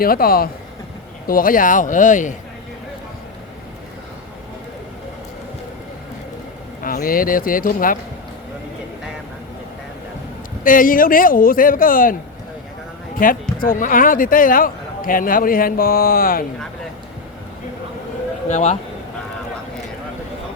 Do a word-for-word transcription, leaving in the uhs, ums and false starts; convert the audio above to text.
เดี๋ยวเขาต่อ ตัวก็ยาว เอ้ย เอานี้เดซีทุ่มครับ มีเจ็ดแต้มนะเจ็ดแต้มจ้ะ เตะยิงแล้วนี้โอ้โหเซฟไปเกิน เอออย่างงั้นก็ต้องให้ แคทส่งมาอ้าวติเต้แล้ว แคนนะครับวันนี้แฮนด์บอล ชนะไปเลย ไงวะ มาวางแผนว่าเป็นสอง